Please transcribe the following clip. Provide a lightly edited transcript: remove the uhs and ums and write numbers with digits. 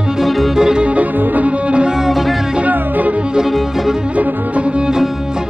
Go, Patty, go!